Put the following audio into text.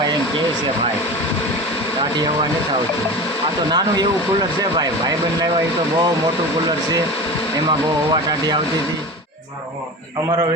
એમ કહે છે ભાઈ, ટાઢી હવા નથી આવતી. આ તો નાનું એવું કુલર છે ભાઈ. ભાઈબંધ લાવ્યા એ તો બહુ મોટું કુલર છે, એમાં બહુ હવા ટાઢી આવતી હતી. અમારો.